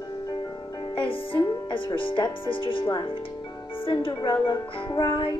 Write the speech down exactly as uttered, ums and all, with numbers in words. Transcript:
As soon as her stepsisters left, Cinderella cried.